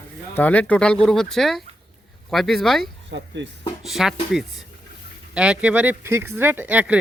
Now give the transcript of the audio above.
তাহলে টোটাল গরু হচ্ছে কয় পিস ভাই? 7 পিস। 7 পিস, একেবারে ফিক্সড রেট, এক।